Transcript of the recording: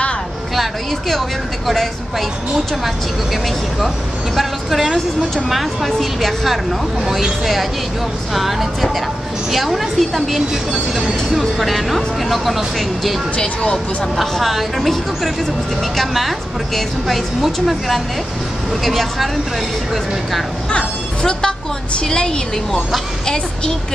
Ah, claro, y es que obviamente Corea es un país mucho más chico que México y para los coreanos es mucho más fácil viajar, ¿no? Como irse a Jeju, a Busan, etcétera. Y aún así también yo he conocido muchísimos coreanos que no conocen Jeju. Jeju o Busan tampoco. Ajá, pero México creo que se justifica más porque es un país mucho más grande, porque viajar dentro de México es muy caro. Ah, fruta con chile y limón. Es increíble.